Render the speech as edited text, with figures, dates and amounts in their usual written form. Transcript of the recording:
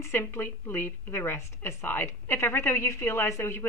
Simply leave the rest aside. If ever though you feel as though you would